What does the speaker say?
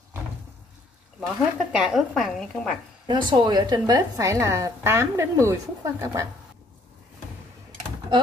Bỏ hết tất cả ớt vào nha các bạn. Nó sôi ở trên bếp phải là 8 đến 10 phút đó các bạn. Ớt.